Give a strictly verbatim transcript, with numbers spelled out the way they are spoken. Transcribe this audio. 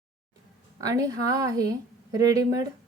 आणि हा आहे रेडीमेड.